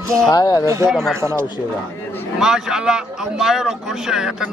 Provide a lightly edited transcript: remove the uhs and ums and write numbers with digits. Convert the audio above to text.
Haya, hadday dhamaatana u sheegaa. Maasha Allah, awmaayaro korshe.